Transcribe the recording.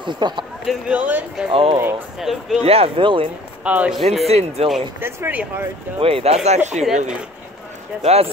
The villain? Oh. The villain. Yeah, villain. Oh, shit. Vincent Dylan. That's pretty hard though. Wait, that's actually really. That's